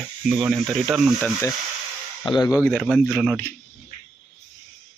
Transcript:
ಒಂದು ಗೋಣಿ ಅಂತ ರಿಟರ್ನ್ ಉಂಟಂತೆ, ಹಾಗಾಗಿ ಹೋಗಿದ್ದಾರೆ, ಬಂದಿದ್ರು ನೋಡಿ.